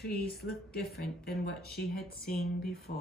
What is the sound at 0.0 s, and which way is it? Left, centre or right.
A woman's voice, left.